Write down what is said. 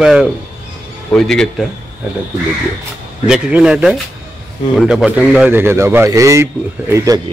ওই দিকেরটা এটা তুলে দিও, দেখে শুনে এটা কোনটা পছন্দ হয় দেখে দাও। বা এইটা কি?